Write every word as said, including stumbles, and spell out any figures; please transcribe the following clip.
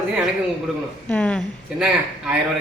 எனக்கு உங்களுக்கு கொடுக்கணும். ம். என்னங்க, ஆயிரம் ரூபாய்.